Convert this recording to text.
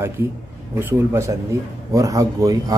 की उसूल पसंदी और हक गोई।